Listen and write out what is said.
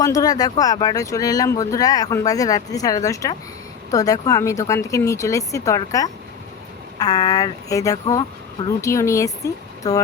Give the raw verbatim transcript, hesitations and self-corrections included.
বন্ধুরা দেখো আবারও চলে এলাম। বন্ধুরা এখন বাজে রাত্রি সাড়ে দশটা। তো দেখো আমি দোকান থেকে নিয়ে চলে এসেছি তড়কা, আর এই দেখো রুটিও নিয়ে এসেছি। তো।